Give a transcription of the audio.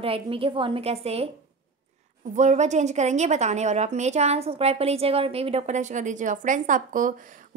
Redmi के phone में कैसे वॉलपेपर चेंज करेंगे बताने वाला हूँ। आप मेरे चैनल सब्सक्राइब कर लीजिएगा और मेरे वीडियो को लाइक कर लीजिएगा। फ्रेंड्स, आपको।